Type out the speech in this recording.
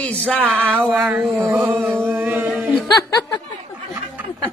Sa awang.